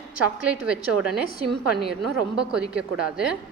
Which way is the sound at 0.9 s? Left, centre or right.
Right.